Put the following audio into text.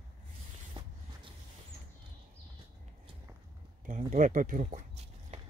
Так, давай папе руку.